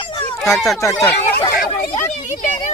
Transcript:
থাক থাক থাক থাক।